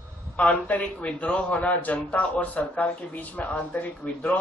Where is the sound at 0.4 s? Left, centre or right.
Centre.